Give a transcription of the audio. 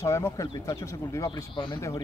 Sabemos que el pistacho se cultiva principalmente, es